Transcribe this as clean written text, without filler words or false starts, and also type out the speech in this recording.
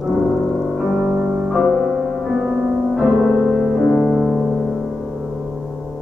(no speech)